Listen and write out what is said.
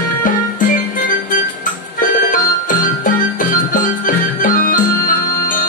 (no speech)